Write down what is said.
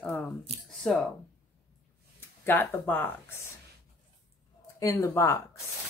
So got the box. In the box.